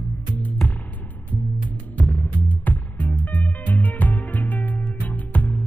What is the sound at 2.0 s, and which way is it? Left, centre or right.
Music, left.